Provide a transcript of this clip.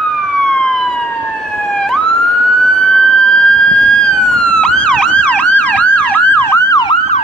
(no speech)